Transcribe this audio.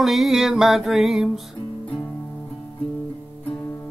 Only in my dreams.